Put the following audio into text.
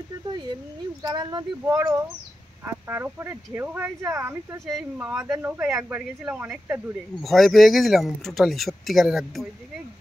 তো এমনি গাড়াল নদী বড়, আর তার উপরে ঢেউ হয় যা। আমি তো সেই মামাদের নৌকায় একবার গেছিলাম অনেকটা দূরে, ভয় পেয়ে গেছিলাম টোটালি, সত্যিকারের একদম। ওইদিকে।